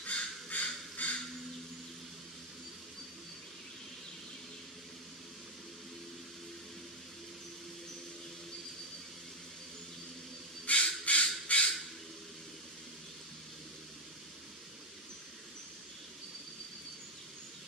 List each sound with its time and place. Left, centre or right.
0.0 s crow: left
10.7 s crow: left